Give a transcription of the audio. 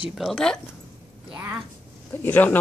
Did you build it? Yeah. But you don't know.